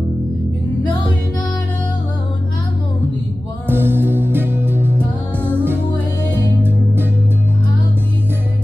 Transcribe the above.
You know you're not alone. I'm only one call away. I'll be there.